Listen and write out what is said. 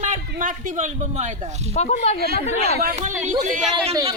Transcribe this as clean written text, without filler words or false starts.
মাখতে বসবো ময়দা। কখন বসবে? তাড়াতাড়ি বল। কখন লিচি বেলবে?